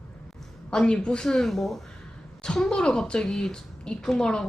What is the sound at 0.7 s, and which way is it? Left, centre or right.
Speech, left.